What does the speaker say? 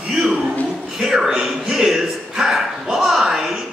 You carry his pack. Why?